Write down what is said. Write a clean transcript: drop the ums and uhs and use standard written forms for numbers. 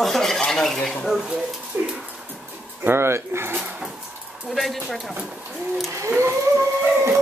All right. What do I do for a towel?